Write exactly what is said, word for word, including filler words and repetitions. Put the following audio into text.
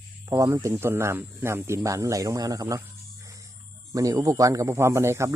เพราะว่ามันเป็นต้นน้ำน้ำตีนบานมันไหลลงมานะครับเนาะ มันนี่อุปกรณ์กับพร้อมปานใดครับ